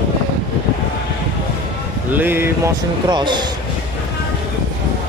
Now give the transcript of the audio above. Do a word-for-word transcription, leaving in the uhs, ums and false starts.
Limosin Cross.